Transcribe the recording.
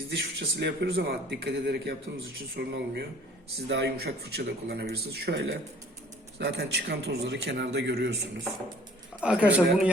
Biz diş fırçasıyla yapıyoruz ama dikkat ederek yaptığımız için sorun olmuyor. Siz daha yumuşak fırça da kullanabilirsiniz. Şöyle zaten çıkan tozları kenarda görüyorsunuz. Arkadaşlar, bunu